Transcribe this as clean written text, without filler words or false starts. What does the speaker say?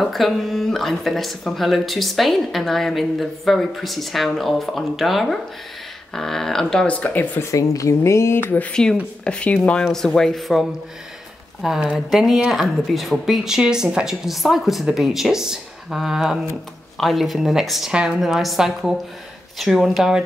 Welcome, I'm Vanessa from Hello to Spain, and I am in the very pretty town of Ondara. Ondara's got everything you need. We're a few miles away from Denia and the beautiful beaches. In fact, you can cycle to the beaches. I live in the next town and I cycle through Ondara.